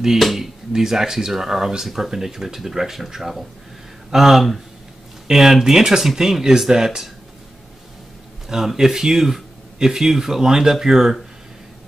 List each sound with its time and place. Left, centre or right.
0.2 s speech: centre
0.7 s speech: centre
8.5 s speech: centre